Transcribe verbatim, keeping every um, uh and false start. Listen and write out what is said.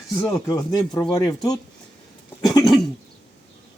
Жалко, одним проварив тут.